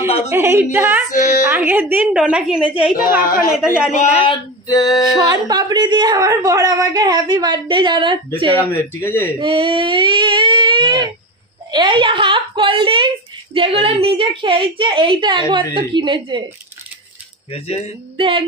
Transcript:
এইটা আগের দিন ডোনা কিনেছে, এইটা কখন এটা জানি না। শন পাপড়ি দিয়ে আমার বর আমাকে হ্যাপি বার্থডে জানাচ্ছে। ঠিক আছে। এই half cold drinks যেগুলো নিজে খেয়েছে, এইটা একমাত্র কিনেছে। ঠিক আছে।